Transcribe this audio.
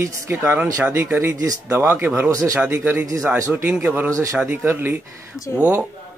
के कारण शादी करी, जिस दवा के भरोसे शादी करी, जिस आइसोटीन के भरोसे शादी कर ली, वो।